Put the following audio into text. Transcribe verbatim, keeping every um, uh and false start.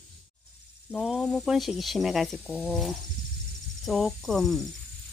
너무 번식이 심해가지고 조금.